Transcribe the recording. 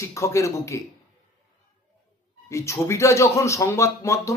শিক্ষকের বুকে। এই ছবিটা যখন সংবাদ মাধ্যমে।